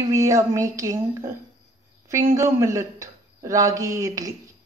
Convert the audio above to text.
We are making finger millet ragi idli.